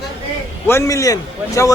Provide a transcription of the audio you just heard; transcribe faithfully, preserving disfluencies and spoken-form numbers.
One million.